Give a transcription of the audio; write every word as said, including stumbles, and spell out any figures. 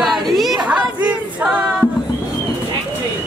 गाडी हाजिर छ।